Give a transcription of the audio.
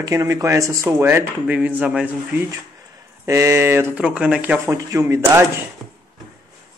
Pra quem não me conhece, eu sou o Wellington, bem-vindos a mais um vídeo. Eu tô trocando aqui a fonte de umidade.